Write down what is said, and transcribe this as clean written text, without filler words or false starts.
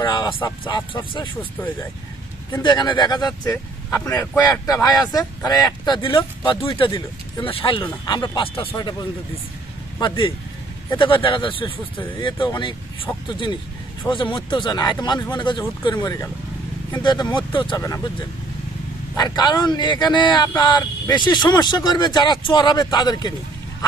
ওরা আস্তে আস্তে সুস্থ হয়ে যায়। কিন্তু এখানে দেখা যাচ্ছে আপনার কয়েকটা ভাই আছে, তারা একটা দিল বা দুইটা দিল, কিন্তু সারলো না। আমরা 5টা 6টা পর্যন্ত দিচ্ছি বা দিই, এতে করে দেখা যাচ্ছে সুস্থ হয়ে যায়। এ তো অনেক শক্ত জিনিস, সহজে মরতেও চায় না। হয়তো মানুষ মনে করছে হুট করে মরে গেল, কিন্তু এটা মরতেও চাবে না, বুঝছেন? তার কারণ এখানে আপনার বেশি সমস্যা করবে যারা চড়াবে তাদেরকে নিয়ে।